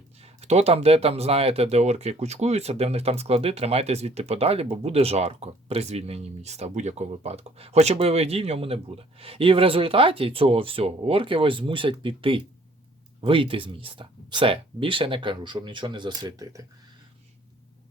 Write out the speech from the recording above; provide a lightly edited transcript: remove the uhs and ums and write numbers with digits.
Хто там, де там, знаєте, де орки кучкуються, де в них там склади, тримайте звідти подалі, бо буде жарко при звільненні міста в будь-якому випадку. Хоча бойових дій в ньому не буде. І в результаті цього всього орки ось змусять піти, вийти з міста. Все, більше не кажу, щоб нічого не засвітити.